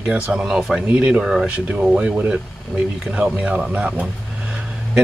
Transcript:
Guess I don't know if I need it or I should do away with it. Maybe you can help me out on that one.